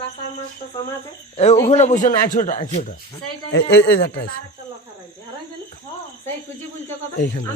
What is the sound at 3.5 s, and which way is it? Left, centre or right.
Speech, left.